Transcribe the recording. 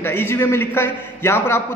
Easy way में लिखा है। यहाँ पर आपको।